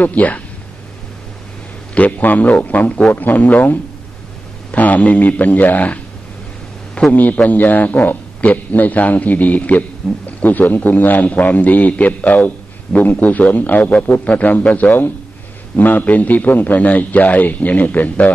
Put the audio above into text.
ทุกอย่าง เก็บความโลภความโกรธความหลง ถ้าไม่มีปัญญา ผู้มีปัญญาก็เก็บในทางที่ดีเก็บกุศลคุณงามความดีเก็บเอาบุญกุศลเอาพระพุทธพระธรรมพระสงฆ์ มาเป็นที่พึ่งภายในใจอย่างนี้เป็นต้น